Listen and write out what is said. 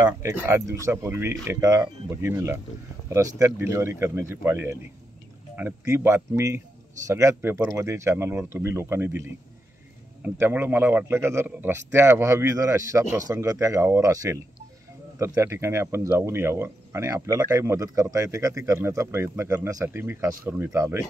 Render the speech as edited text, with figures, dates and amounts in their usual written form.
एक 8 दिवसापूर्वी एका भगिनीला रस्त्यात डिलिव्हरी करण्याची पाळी आली आणि ती बातमी सगळ्याच पेपरमध्ये, चॅनलवर तुम्ही लोकांनी दिली आणि त्यामुळं मला वाटलं का जर रस्त्याअभावी जर असा प्रसंग त्या गावावर असेल तर त्या ठिकाणी आपण जाऊन यावं आणि आपल्याला काही मदत करता येते का ती करण्याचा प्रयत्न करण्यासाठी मी खास करून इथं आलो आहे.